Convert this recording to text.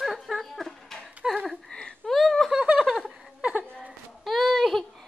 Mumu. Ay.